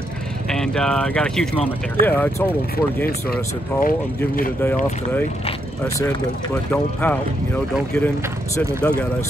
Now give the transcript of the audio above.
And got a huge moment there. Yeah, I told him before the game started, I said, Paul, I'm giving you the day off today. I said, but don't pout, you know, don't get in, sit in the dugout. I